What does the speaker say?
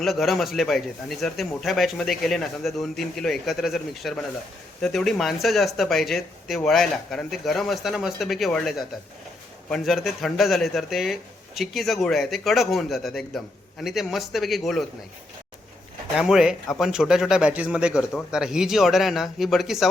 गरम असले पाहिजेत. आणि जर ते मोठ्या बॅचमध्ये केले ना, समजा 2-3 किलो एकत्र जर मिक्सचर बनवलं, तर तेवढी माणसं जास्त पाहिजेत ते वळायला, कारण ते गरम असताना मस्तपैकी वळले जातात. पण जर ते थंड झाले तर ते चिक्कीचा गोळा आहे, ते कडक होऊन जातात एकदम आणि ते मस्तपैकी गोल होत नाही. त्यामुळे आपण छोट्या छोट्या बॅचेसमध्ये करतो. तर ही जी ऑर्डर आहे ना, ही बडकी सव्वा.